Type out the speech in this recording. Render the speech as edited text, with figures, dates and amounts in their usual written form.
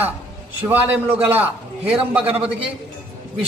శివాలయంలో గల హేరంబ గణపతికి.